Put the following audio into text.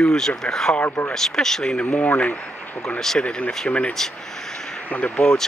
Views of the harbor, especially in the morning. We're going to see that in a few minutes when the boats